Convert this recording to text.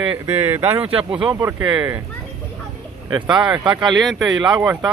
De darse un chapuzón porque está caliente y el agua está.